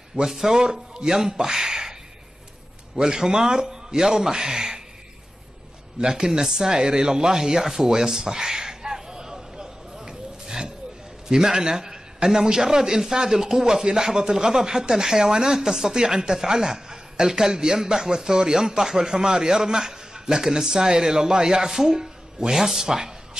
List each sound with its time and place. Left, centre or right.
0.3 s speech: centre
3.0 s speech: centre
5.9 s speech: right
8.5 s a sound: centre
11.2 s a man's voice: centre